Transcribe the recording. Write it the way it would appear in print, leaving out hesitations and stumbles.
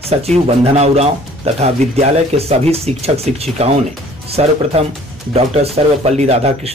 सचिव वंदना उरांव तथा विद्यालय के सभी शिक्षक शिक्षिकाओं ने सर्वप्रथम डॉक्टर सर्वपल्ली राधाकृष्णन।